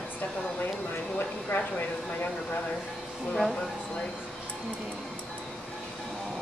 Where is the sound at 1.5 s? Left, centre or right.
Left.